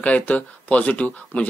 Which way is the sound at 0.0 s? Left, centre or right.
Left.